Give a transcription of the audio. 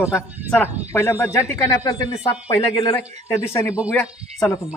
होता. चला, पहिल्यांदा ज्या ठिकाणी आपल्याला त्यांनी साप पहिला गेलेला आहे त्या दिशेने बघूया. चला तुम्हाला.